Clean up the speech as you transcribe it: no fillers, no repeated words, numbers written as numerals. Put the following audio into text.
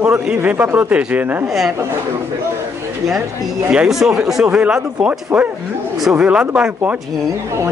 E vem para proteger, né? É, para proteger. E aí o senhor veio lá do Ponte, foi? O senhor veio lá do bairro Ponte? Vim.